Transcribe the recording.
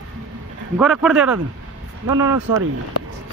Gorakhpur Dehradun. No no no sorry.